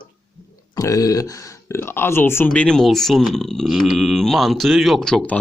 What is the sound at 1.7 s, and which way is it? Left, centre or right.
Speech, left.